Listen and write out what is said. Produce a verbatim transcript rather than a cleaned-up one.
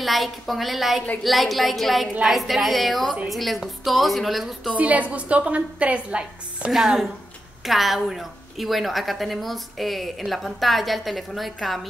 Like, pónganle like, like, like, like, like, a este video. Sí. Si les gustó, si no les gustó. Si les gustó, pongan tres likes cada uno. Cada uno. Y bueno, acá tenemos eh, en la pantalla el teléfono de Cami.